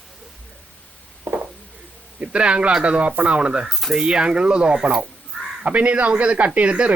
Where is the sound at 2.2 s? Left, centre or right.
Right.